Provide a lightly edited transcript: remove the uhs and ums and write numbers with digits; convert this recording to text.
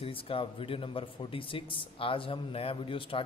Series का video number 46। आज हम नया वीडियो स्टार्ट।